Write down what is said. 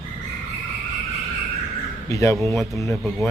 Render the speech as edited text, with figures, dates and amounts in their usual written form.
બીજા ભૂમાં તમને ભગવાન.